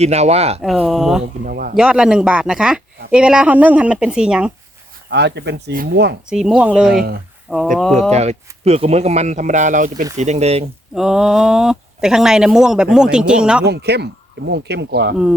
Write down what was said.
กินาวา เออ ม่วงโอกินาวา ยอดละ1 บาทนะคะ เอเวลาเขานึ่งหันมันเป็นสีหยัง อาจะเป็นสีม่วง สีม่วงเลยอ๋อ แต่เปลือกก็เหมือนกับมันธรรมดาเราจะเป็นสีแดง อ๋อแต่ข้างในเนี่ยม่วงแบบม่วงจริงๆเนาะ ม่วงเข้มจะม่วงเข้มกว่า อืม